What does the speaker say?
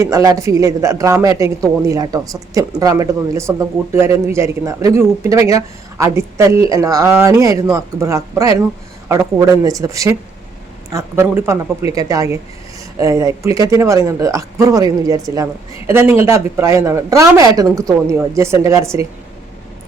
നല്ലതായിട്ട് ഫീൽ ചെയ്തത്. ഡ്രാമയായിട്ട് എനിക്ക് തോന്നിയില്ല കേട്ടോ, സത്യം ഡ്രാമയായിട്ട് തോന്നിയില്ല. സ്വന്തം കൂട്ടുകാരെന്ന് വിചാരിക്കുന്ന ഒരു ഗ്രൂപ്പിന്റെ ഭയങ്കര അടിത്തൽ ആണിയായിരുന്നു അക്ബറായിരുന്നു അവിടെ കൂടെ നിന്ന് വെച്ചത്. പക്ഷേ അക്ബറും കൂടി പറഞ്ഞപ്പോൾ പുള്ളിക്കാരത്തി ആകെ ഇതായി. പുള്ളിക്കാരത്തിനെ പറയുന്നുണ്ട് അക്ബർ പറയുമെന്ന് വിചാരിച്ചില്ല എന്ന്. എന്നാൽ നിങ്ങളുടെ അഭിപ്രായം എന്താണ്? ഡ്രാമയായിട്ട് നിങ്ങൾക്ക് തോന്നിയോ ജസന്റെ കരച്ചിൽ?